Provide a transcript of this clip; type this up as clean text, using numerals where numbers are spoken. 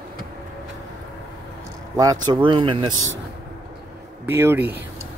Lots of room in this beauty.